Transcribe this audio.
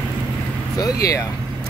So yeah.